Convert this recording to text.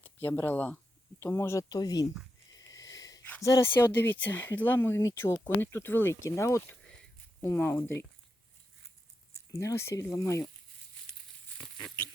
Я брала. То може, то він. Зараз я, от дивіться, відламую мітьолку. Вони тут великі, да, от у Маудрі. Зараз я відламаю.